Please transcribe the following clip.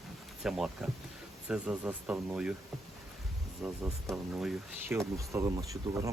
Ця матка. Це за заставною. За заставною. Ще одну вставимо, чудова.